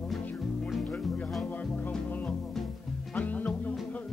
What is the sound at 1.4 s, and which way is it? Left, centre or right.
Music, left.